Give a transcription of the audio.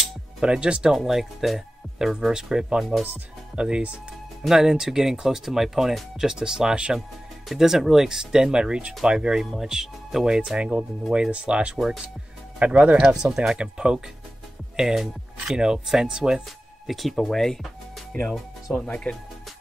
But I just don't like the reverse grip on most of these. I'm not into getting close to my opponent just to slash him. It doesn't really extend my reach by very much, the way it's angled and the way the slash works. I'd rather have something I can poke and, you know, fence with to keep away, you know, something I could